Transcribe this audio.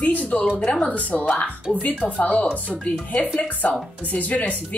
Vídeo do holograma do celular, o Vitor falou sobre reflexão. Vocês viram esse vídeo?